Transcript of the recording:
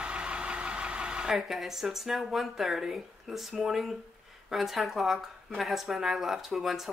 Alright guys, so it's now 1:30. This morning, around 10 o'clock, my husband and I left. We went to